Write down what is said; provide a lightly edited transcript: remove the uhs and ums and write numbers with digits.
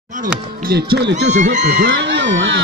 Y le echó, se fue por suelo. Bueno.